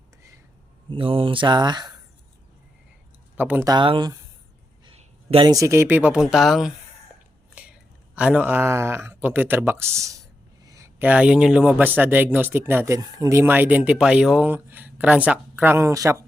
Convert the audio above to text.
Nung sa papuntang galing CKP papuntang computer box. Kaya yun yung lumabas sa diagnostic natin. Hindi ma-identify yung crankshaft.